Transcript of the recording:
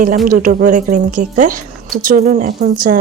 নিলাম দুটো করে ক্রিম কেকের। তো চলুন এখন চা।